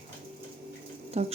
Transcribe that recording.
Так.